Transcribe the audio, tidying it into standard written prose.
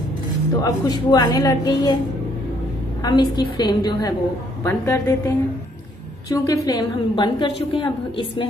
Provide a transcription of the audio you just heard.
तो अब खुशबू आने लग गई है। हम इसकी फ्लेम जो है वो बंद कर देते हैं। चूंकि फ्लेम हम बंद कर चुके हैं, अब इसमें।